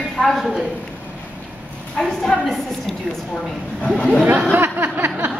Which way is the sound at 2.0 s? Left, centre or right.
Centre.